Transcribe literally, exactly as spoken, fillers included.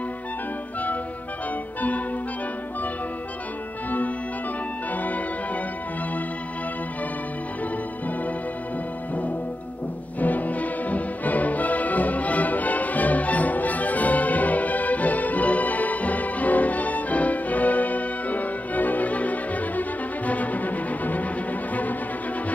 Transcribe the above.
(no speech)